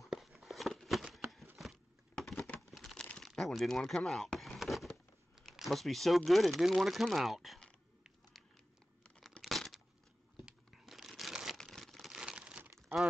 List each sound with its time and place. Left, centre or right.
0.1 s a sound: centre
2.7 s crumpling: centre
3.0 s crumpling: centre
3.3 s a sound: centre
5.4 s speech: centre
9.4 s tearing: centre
10.3 s crumpling: centre
11.5 s a sound: centre
12.1 s crumpling: centre
12.7 s crumpling: centre